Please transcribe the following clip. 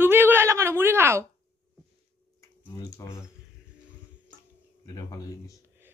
তুমি এগুলো এলা কেন? মুড়ি খাও। মুড়ি খাও না, এটা ভালো জিনিস।